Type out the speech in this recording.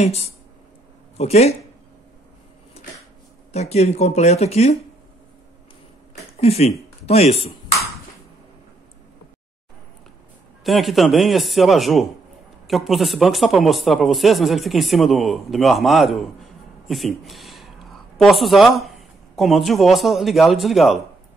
Ok? Tá aqui ele incompleto aqui. Enfim, então é isso. Tem aqui também esse abajur, que eu pus nesse banco só para mostrar para vocês, mas ele fica em cima do meu armário. Enfim. Posso usar comando de voz para ligá-lo e desligá-lo.